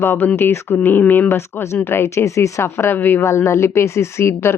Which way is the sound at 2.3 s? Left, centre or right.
Left.